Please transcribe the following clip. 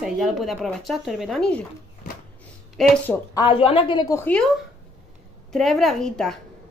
Ya lo puede aprovechar todo el veranillo. Eso, a Joana que le cogió tres braguitas.